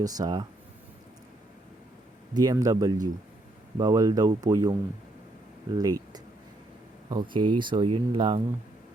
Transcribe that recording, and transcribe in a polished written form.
Sa DMW. Bawal daw po yung late. Okay, so yun lang.